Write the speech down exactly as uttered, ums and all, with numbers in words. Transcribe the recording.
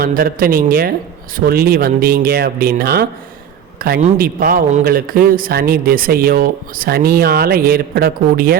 மந்திரத்தை நீங்கள் சொல்லி வந்தீங்க அப்படின்னா கண்டிப்பாக உங்களுக்கு சனி திசையோ சனியால் ஏற்படக்கூடிய.